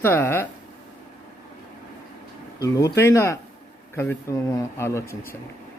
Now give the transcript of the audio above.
లోతైన కవిత్వం ఆలోచించండి.